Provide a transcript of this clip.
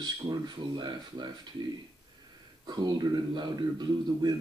Scornful laugh laughed he. Colder and louder blew the wind.